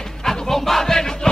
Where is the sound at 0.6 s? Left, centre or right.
Centre.